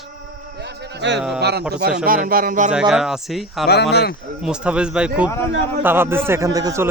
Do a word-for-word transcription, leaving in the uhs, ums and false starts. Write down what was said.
Photo সেশনের জায়গায় আছি। আর আমার মুস্তাফিজ ভাই খুব তাড়া দিচ্ছে এখান থেকে চলে।